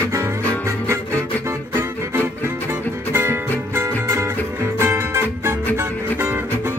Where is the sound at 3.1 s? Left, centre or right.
Right.